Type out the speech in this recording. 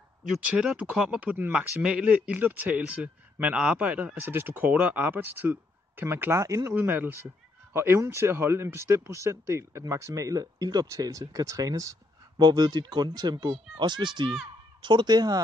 Jo tættere du kommer på den maksimale iltoptagelse, man arbejder, altså desto kortere arbejdstid kan man klare inden udmattelse. Og evnen til at holde en bestemt procentdel af den maksimale iltoptagelse kan trænes, hvorved dit grundtempo også vil stige. Tror du, det har